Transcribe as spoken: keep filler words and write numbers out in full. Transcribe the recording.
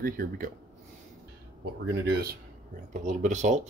Here we go. What we're gonna do is we're gonna put a little bit of salt.